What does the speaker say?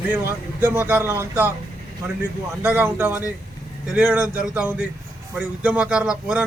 మేము ఉద్యమకారులమంతా మరి మీకు అండగా ఉంటామని తెలియడం జరుగుతూ ఉంది. మరి ఉద్యమకారుల పోరాట.